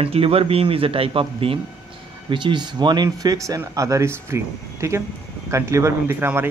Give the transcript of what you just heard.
Cantilever beam is a type of beam which is one in fix and other is free. ठीक है, cantilever beam दिख रहा है हमारे।